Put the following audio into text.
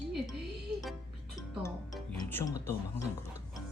미쳤다. 유치원 갔다 오면 항상 그러더라.